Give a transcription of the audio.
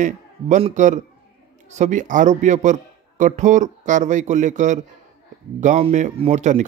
बनकर सभी आरोपियों पर कठोर कार्रवाई को लेकर गांव में मोर्चा निकाला।